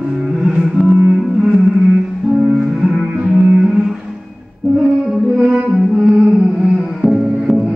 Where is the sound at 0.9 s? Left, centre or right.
Right.